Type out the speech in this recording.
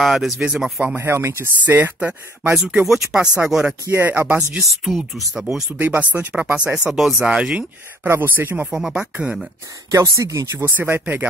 Às vezes é uma forma realmente certa, mas o que eu vou te passar agora aqui é a base de estudos, tá bom? Eu estudei bastante para passar essa dosagem para você de uma forma bacana, que é o seguinte: você vai pegar